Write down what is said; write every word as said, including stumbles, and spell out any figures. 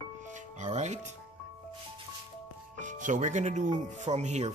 All right. So we're gonna do from here.